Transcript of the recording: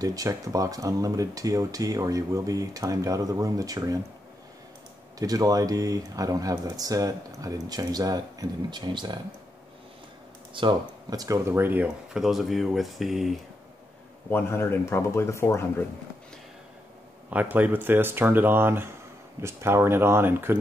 Did check the box unlimited TOT or you will be timed out of the room that you're in. Digital ID, I don't have that set. I didn't change that and didn't change that. So let's go to the radio. For those of you with the 100 and probably the 400, I played with this, turned it on, just powering it on, and couldn't